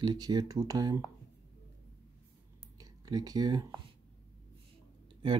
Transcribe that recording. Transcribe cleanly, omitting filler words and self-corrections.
Click here 2 times, click here, add.